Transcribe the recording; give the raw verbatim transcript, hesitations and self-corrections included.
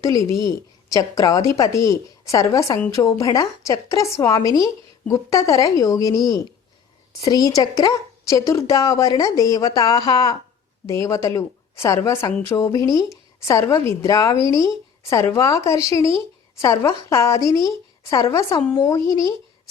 శక్తులివి. చక్రాధిపతి సర్వసంక్షోభణ చక్రస్వామిని గుప్తతర యోగిని. శ్రీచక్ర చతుర్ధావరణ దేవతాః దేవతలు సర్వసంక్షోభిణి, సర్వవిద్రావిణి, సర్వాకర్షిణి, సర్వహ్లాదిని, సర్వసమ్మోహిని.